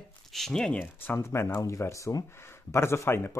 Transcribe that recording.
Śnienie Sandmana Uniwersum. Bardzo fajne.